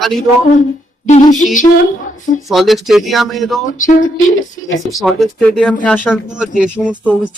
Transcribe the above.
এলো, সল্টলেক স্টেডিয়ামে এলো। সল্টলেক স্টেডিয়ামে আসার পর যে সমস্ত অনুষ্ঠান।